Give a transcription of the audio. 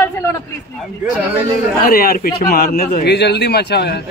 से लो ना, please please. अरे यार, पीछे मारने दो। ये जल्दी मचाओ यार।